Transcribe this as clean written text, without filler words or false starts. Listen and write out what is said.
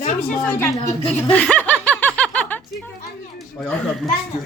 Bir şey söyleyeceğim. Ayağa kalkmak istiyorum.